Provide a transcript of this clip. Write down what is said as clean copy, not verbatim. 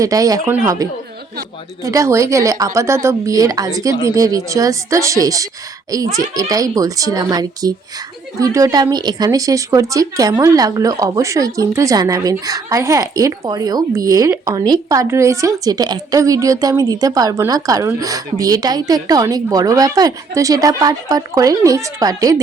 সেটাই এখন হবে। এটা হয়ে গেলে আপাতত বিয়ের আজকের দিনের রিচুয়ালস তো শেষ। এই যে এটাই বলছিলাম আর কি। ভিডিওটা আমি এখানে শেষ করছি। কেমন লাগলো অবশ্যই কিন্তু জানাবেন। আর হ্যাঁ, এর পরেও বিয়ের অনেক পার্ট রয়েছে, যেটা একটা ভিডিওতে আমি দিতে পারবো না, কারণ বিয়েটাই তো একটা অনেক বড় ব্যাপার। তো সেটা পার্ট পার্ট করে নেক্সট পার্টে।